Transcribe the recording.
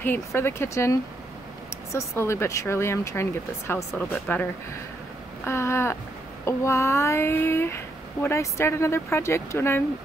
Paint for the kitchen. So slowly but surely I'm trying to get this house a little bit better. Why would I start another project when I'm